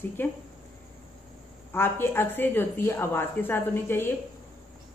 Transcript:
ठीक है, आपकी अक्सरियत जो होती है आवाज़ के साथ होनी चाहिए।